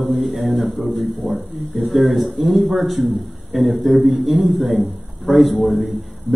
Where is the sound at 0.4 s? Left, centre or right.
Centre.